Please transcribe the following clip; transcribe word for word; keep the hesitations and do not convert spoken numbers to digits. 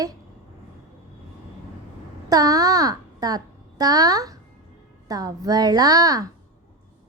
ത, തത്ത, തവള.